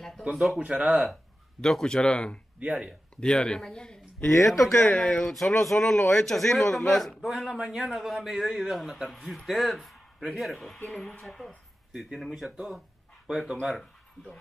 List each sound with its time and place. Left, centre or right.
0.3 s a man's voice: centre
0.6 s speech: right
1.6 s a man's voice: centre
2.6 s speech: centre
3.2 s a man's voice: centre
4.5 s a man's voice: centre
4.8 s speech: left
5.2 s a man's voice: centre
7.2 s a man's voice: centre